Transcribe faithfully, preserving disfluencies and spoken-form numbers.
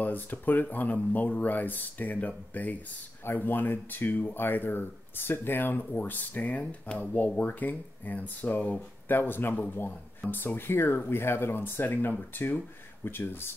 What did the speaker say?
Was to put it on a motorized stand-up base. I wanted to either sit down or stand uh, while working, and so that was number one. Um, so here we have it on setting number two, which is